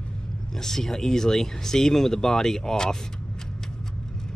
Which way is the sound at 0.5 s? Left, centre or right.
Centre.